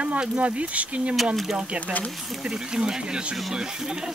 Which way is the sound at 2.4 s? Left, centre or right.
Centre.